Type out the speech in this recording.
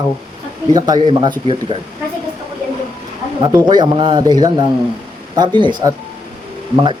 Bilang tayo ay mga security guard. Kasi gusto ko yan yung ano. Matukoy ang mga dahilan ng tardiness at mga